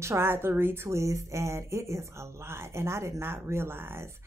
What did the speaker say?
Tried the retwist and it is a lot, and I did not realize.